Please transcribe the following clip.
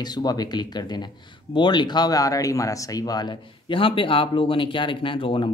सुबह पे क्लिक कर देना है। बोर्ड लिखा हुआ है ऑलरेडी हमारा साहीवाल है। यहाँ पे आप लोगों ने क्या लिखना है, रो नंबर।